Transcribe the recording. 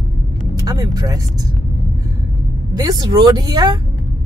I'm impressed. This road here.